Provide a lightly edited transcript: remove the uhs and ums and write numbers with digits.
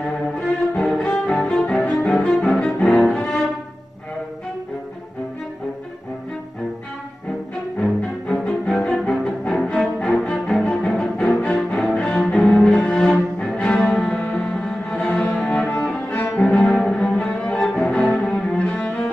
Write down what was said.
(no speech)